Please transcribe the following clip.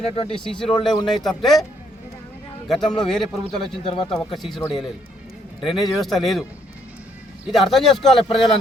CC రోడ్లే ఉన్నాయి తప్పితే గతంలో వేరే ప్రభుత్వాలు వచ్చిన తర్వాత ఒక్క సీసీ రోడ్ వేయలేదు, డ్రైనేజ్ వ్యవస్థ లేదు. ఇది అర్థం చేసుకోవాలి ప్రజలందరూ.